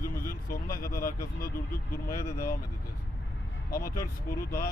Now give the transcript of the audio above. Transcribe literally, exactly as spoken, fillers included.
Sözümüzün sonuna kadar arkasında durduk, durmaya da devam edeceğiz. Amatör sporu daha